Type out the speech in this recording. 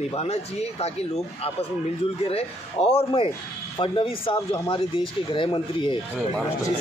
निभाना चाहिए ताकि लोग आपस में मिलजुल के रहे। और मैं फडणवीस साहब जो हमारे देश के गृह मंत्री है,